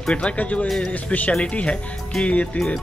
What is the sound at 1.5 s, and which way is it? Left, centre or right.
Speech, left.